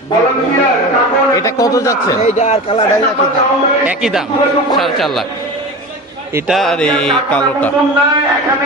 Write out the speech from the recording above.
এটা কত যাচ্ছে? এইটা আর কালারটা একই দাম। একই দাম, 4.5 লাখ। এটা আর এই কালোটা।